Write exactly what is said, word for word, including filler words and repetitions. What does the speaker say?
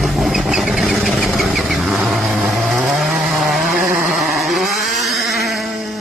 (no speech)